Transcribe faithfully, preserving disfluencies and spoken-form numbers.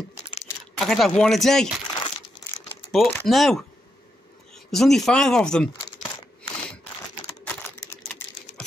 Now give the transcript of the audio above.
I could have one a day. But no, there's only five of them. I